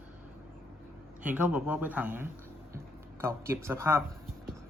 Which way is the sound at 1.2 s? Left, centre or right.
Centre.